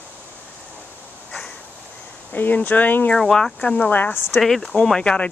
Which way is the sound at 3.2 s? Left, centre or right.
Centre.